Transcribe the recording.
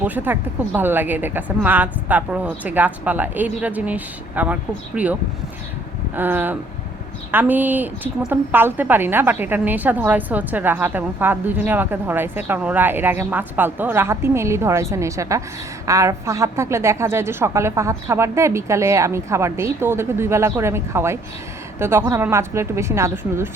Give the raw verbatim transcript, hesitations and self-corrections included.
বসে থাকতে খুব ভালো লাগে এদের কাছে। মাছ, তারপর হচ্ছে গাছপালা, এই দুটো জিনিস আমার খুব প্রিয়। আমি ঠিক মতন পালতে পারি না, বাট এটা নেশা ধরাইছে হচ্ছে রাহাত এবং ফাহাদ, দুজনেই আমাকে ধরাইছে, কারণ ওরা এর আগে মাছ পালতো। রাহাতই মেনলি ধরাইছে নেশাটা। আর ফাহাদ থাকলে দেখা যায় যে সকালে ফাহাদ খাবার দেয়, বিকালে আমি খাবার দিই, তো ওদেরকে দুই বেলা করে আমি খাওয়াই। তো তখন আমার মাছগুলো একটু বেশি নাদুস নুদুস।